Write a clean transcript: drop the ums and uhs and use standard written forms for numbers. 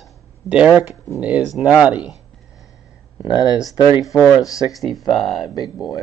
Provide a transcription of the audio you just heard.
Derrick is naughty. And that is 34 of 65. Big boy.